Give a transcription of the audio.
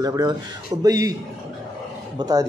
पड़ा। और भाई बता।